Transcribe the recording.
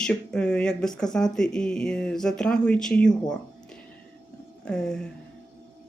Щоб, як би сказати, і затрагуючи його.